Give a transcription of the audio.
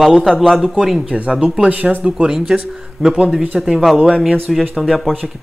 O valor está do lado do Corinthians. A dupla chance do Corinthians, do meu ponto de vista, tem valor. É a minha sugestão de aposta aqui.